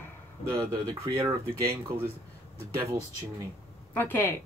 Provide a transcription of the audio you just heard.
The creator of the game called it the Devil's Chimney. Okay.